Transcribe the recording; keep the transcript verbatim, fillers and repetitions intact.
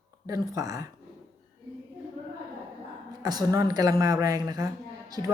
ด้านขวา อาร์เซนอลกำลังมาแรงนะคะ คิดว่า